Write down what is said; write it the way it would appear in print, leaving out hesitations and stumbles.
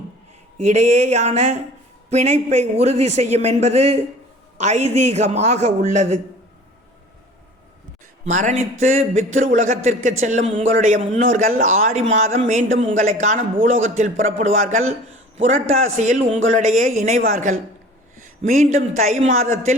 இடையேயான பிணைப்பை உறுதி செய்யும் என்பது ஐதீகமாக உள்ளது. மரணித்து பித்ரு உலகத்திற்கு செல்லும் உங்களுடைய முன்னோர்கள் ஆடி மாதம் மீண்டும் உங்களை காண பூலோகத்தில் புறப்படுவார்கள். புரட்டாசியில் உங்களிடையே இணைவார்கள். மீண்டும் தை மாதத்தில்.